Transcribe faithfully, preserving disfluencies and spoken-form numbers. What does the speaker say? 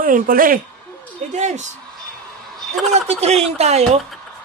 Ayun pala eh. Hey James, di ba nagtitraining tayo?